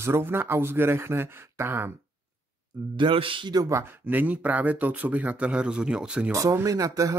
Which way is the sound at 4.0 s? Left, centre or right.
Right.